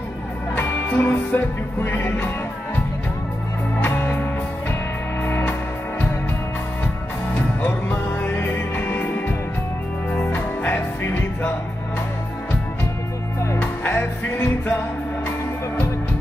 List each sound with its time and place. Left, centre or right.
0.6 s music: left
3.8 s music: left
7.3 s music: left
13.6 s music: left